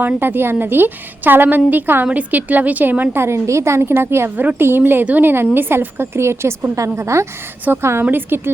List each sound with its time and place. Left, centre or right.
0.0 s a woman's voice: right
7.6 s a woman's voice: right